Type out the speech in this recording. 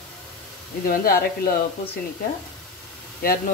இது வந்து 1/2 கிலோ பூசணிக்காய் 200.